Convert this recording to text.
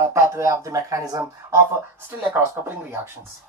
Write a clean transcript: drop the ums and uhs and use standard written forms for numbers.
pathway of the mechanism of Stille cross-coupling reactions.